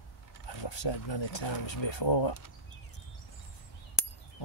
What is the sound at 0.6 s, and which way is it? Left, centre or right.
Speech, left.